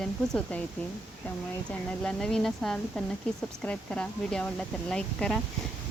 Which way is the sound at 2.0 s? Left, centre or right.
Centre.